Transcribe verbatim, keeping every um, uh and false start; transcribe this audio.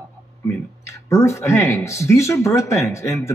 I mean, Birth I mean, pangs. These are birth pangs, and the